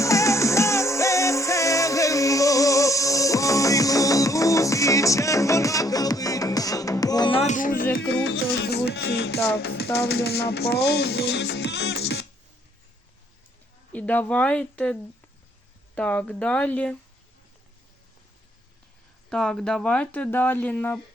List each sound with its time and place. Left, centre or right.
0.0 s music: centre; by 7.9 s left
7.9 s music: left
13.9 s speech: centre
16.0 s speech: centre
19.3 s speech: centre